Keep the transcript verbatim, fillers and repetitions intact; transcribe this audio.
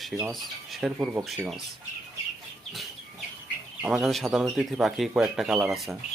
বকশীগঞ্জ, শেরপুর বকশীগঞ্জ। আমার কাছে সাধারণত তিথি পাখি কয়েকটা কালার আছে।